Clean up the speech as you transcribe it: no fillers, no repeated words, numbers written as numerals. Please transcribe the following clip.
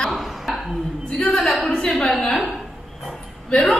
ஜிகர்தண்டா குடிச்சே பாருங்க, வெறும்.